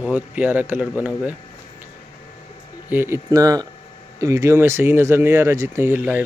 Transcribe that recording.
बहुत प्यारा कलर बना हुआ है। ये इतना वीडियो में सही नज़र नहीं आ रहा जितना ये लाइव।